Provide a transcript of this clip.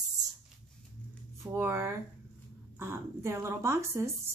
For their little boxes.